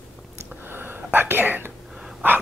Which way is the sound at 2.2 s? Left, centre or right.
Right.